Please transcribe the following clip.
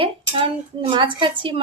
কারণ মাছ খাচ্ছি।